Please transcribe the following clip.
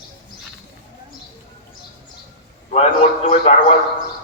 Glenn, what's the way that was?